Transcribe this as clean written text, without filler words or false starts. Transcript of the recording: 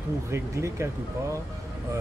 Pou regle kelkepar.